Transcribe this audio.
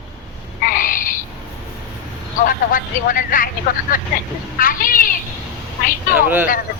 অতবার জীবনে যায়নি কোনো। আমরা।